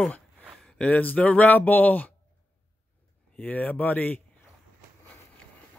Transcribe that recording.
There's the Rebel. Yeah, buddy.